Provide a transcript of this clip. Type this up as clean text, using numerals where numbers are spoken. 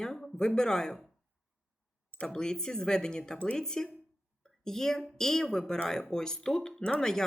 Вибираю таблиці, зведені таблиці є, і вибираю ось тут на наявність.